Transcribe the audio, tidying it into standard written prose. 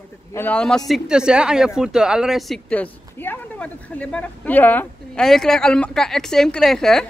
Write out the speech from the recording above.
En allemaal ziektes, hè, aan je voeten, allerlei ziektes. Ja, want dan wordt het glibberig, toch? Ja, en je krijgt allemaal, kan eczeem krijgen, hè?